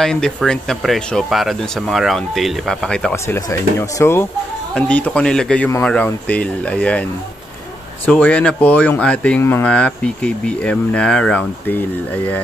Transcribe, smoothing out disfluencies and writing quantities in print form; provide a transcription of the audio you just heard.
Tayong different na presyo para dun sa mga round tail. Ipapakita ko sila sa inyo. So, andito ko nilagay yung mga round tail. Ayan. So, ayan na po yung ating mga PKBM na round tail. Ayan.